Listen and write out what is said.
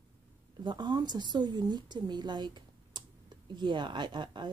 The arms are so unique to me. Like, yeah, I